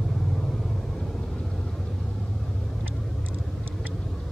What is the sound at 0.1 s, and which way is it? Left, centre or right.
Vehicle, centre.